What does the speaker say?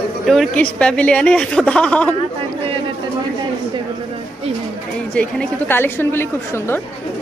Turkish প্যাভিলিয়নে এত দাম। এই যে এখানে কিন্তু কালেকশনগুলি খুব সুন্দর।